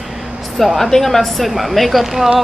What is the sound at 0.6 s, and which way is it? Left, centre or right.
Speech, centre.